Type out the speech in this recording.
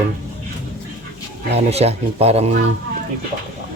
Na ano siya, yung parang.